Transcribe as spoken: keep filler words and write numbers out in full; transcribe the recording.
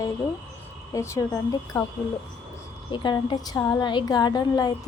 ఇది చూడండి కపులు. ఇక్కడ అంటే చాలా ఈ గార్డెన్ లో అయితే.